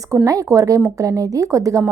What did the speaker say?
తీసుకున్న ఈ కూరగాయ ముక్కలు అనేది కొద్దిగా.